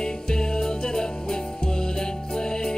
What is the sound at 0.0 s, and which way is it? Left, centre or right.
Music, left.